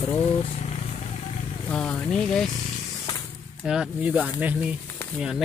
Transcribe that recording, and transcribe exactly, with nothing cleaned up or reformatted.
Terus nah, ini guys ya, ini juga aneh nih, ini aneh.